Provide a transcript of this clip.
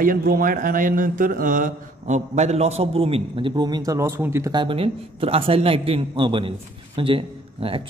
Bromide अनायन नंतर by the loss of bromine, म्हणजे ब्रोमिनचा loss होऊन तिथं काय बनेल? तर असाईल नायट्रीन बनेल. म्हणजे.